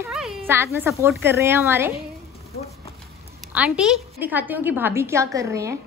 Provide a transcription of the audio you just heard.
साथ में सपोर्ट कर रहे हैं हमारे आंटी। दिखाती हूँ कि भाभी क्या कर रहे हैं।